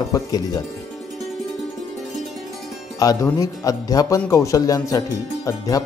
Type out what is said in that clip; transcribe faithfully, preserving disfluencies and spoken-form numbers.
मार्फत केली जाते. आधुनिक अध्यापन कौशल्यांसाठी अध्यापक.